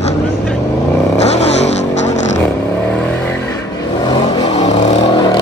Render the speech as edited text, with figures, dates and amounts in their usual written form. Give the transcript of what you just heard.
(no speech)